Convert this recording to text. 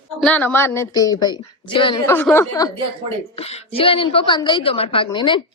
ના ના, માર નથી પીવી ભાઈ. શિવાની પપ્પાને દઈ દો મારા ભાગની ને.